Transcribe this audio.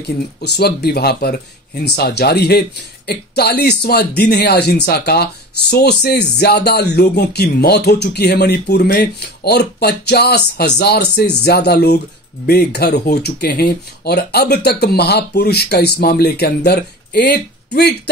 लेकिन उस वक्त भी वहां पर हिंसा जारी है। 41वां दिन है आज हिंसा का। 100 से ज्यादा लोगों की मौत हो चुकी है मणिपुर में और 50,000 से ज्यादा लोग बेघर हो चुके हैं। और अब तक महापुरुष का इस मामले के अंदर एक ट्वीट।